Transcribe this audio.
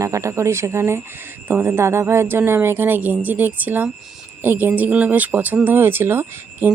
কেনাকাটা করি সেখানে। তোমাদের দাদা ভাইয়ের জন্য আমি এখানে গেঞ্জি দেখছিলাম। এই গেঞ্জিগুলো বেশ পছন্দ হয়েছিল। কিন্তু।